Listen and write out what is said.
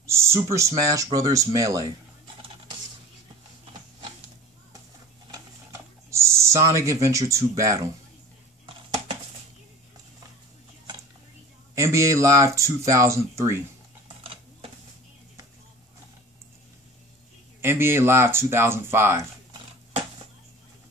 Super Smash Bros. Melee. Sonic Adventure 2 Battle. NBA Live 2003. NBA Live 2005.